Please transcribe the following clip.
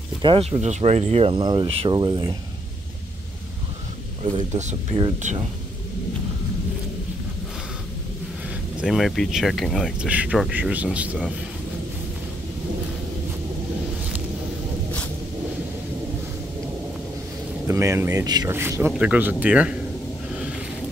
The guys were just right here. I'm not really sure where they disappeared to. They might be checking like the structures and stuff. The man-made structures. Oh, there goes a deer.